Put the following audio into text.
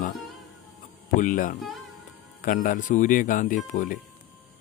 പുല്ലാണ്. കണ്ടാൽ സൂര്യകാന്തിയെ പോലെ.